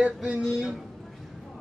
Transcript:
Bienvenue.